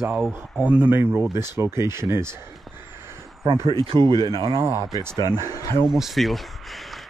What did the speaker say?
How on the main road this location is. But I'm pretty cool with it now, and all that bit's done. I almost feel